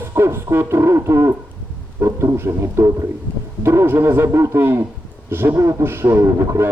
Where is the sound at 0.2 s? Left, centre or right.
Right.